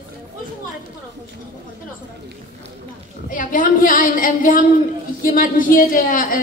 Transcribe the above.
Ja, wir haben jemanden hier, der.